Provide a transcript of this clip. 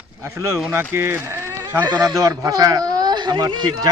আসলে ওনাকে সান্ত্বনা দেওয়ার ভাষা আমার ঠিক।